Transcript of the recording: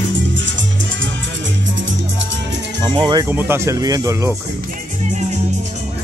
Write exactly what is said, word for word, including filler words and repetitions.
Vamos a ver cómo están sirviendo el locrio.